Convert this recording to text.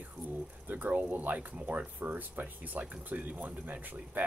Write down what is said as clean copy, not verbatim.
who the girl will like more at first, but he's like completely one-dimensionally bad.